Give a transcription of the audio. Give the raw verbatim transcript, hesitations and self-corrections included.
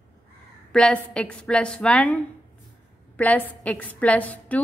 plus x plus one plus x plus two.